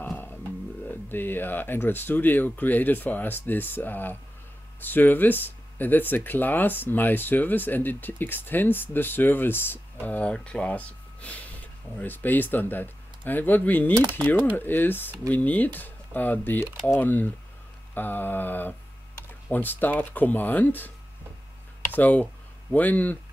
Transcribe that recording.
The Android Studio created for us this service, and that's a class MyService, and it extends the service class, or is based on that. And what we need here is we need the on start command. So when